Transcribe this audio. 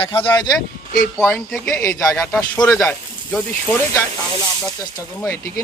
দেখা যায় যে এই পয়েন্ট থেকে এই জায়গাটা সরে যায়। যদি সরে যায় তাহলে আমরা চেষ্টা করবো এটিকে।